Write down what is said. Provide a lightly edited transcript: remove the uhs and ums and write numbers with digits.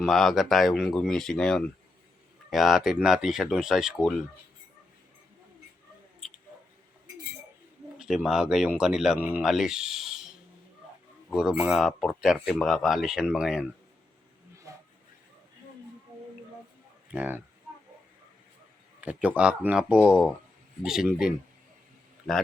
Maaga tayong gumising ngayon. Ihahatid natin siya doon sa school. Kasi maaga yung kanilang alis. Siguro mga 4:30 makakaalis yan mga yan. Yan. At yung aking nga po, gising din.